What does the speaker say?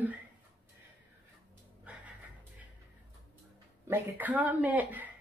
Make a comment.